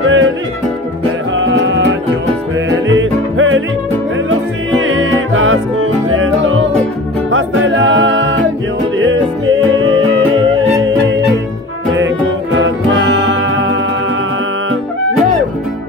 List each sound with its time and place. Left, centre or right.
0.0 s music: right
1.3 s music: right
4.8 s music: right
10.9 s music: right
12.5 s music: right